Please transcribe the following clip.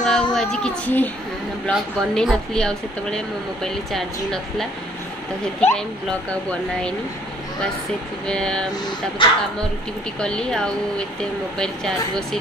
ଆଉ ଆଜି କିଛି ବ୍ଲଗ୍ ବନେଇ ନଥିଲି, ଆଉ ସେତେବେଳେ ମୋ ମୋବାଇଲରେ ଚାର୍ଜ ବି ନଥିଲା, ତ ସେଥିପାଇଁ ବ୍ଲଗ୍ ଆଉ ବନାଏନି। ବାସ୍ ସେଥିପାଇଁ ତାପରେ ତ କାମ ରୁଟି ଫୁଟି କଲି, ଆଉ ଏତେ ମୋବାଇଲ ଚାର୍ଜ ବସେଇ।